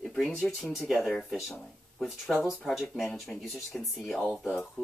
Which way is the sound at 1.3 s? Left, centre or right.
Centre.